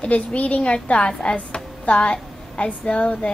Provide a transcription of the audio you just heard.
It is reading our thoughts as though